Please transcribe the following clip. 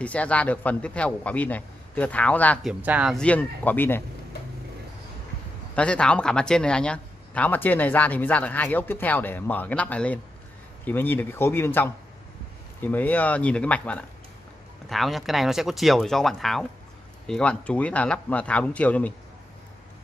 Thì sẽ ra được phần tiếp theo của quả pin này. Từ tháo ra kiểm tra riêng quả pin này. Ta sẽ tháo cả mặt trên này ra nhá. Tháo mặt trên này ra thì mới ra được hai cái ốc tiếp theo để mở cái nắp này lên, thì mới nhìn được cái khối pin bên trong, thì mới nhìn được cái mạch bạn ạ. Tháo nhá, cái này nó sẽ có chiều để cho các bạn tháo, thì các bạn chú ý là lắp mà tháo đúng chiều cho mình.